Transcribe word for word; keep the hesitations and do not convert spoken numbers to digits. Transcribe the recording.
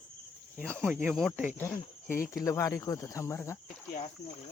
हे हे मोठे, हे किल्ल बारीक होतं. थांब बरं का.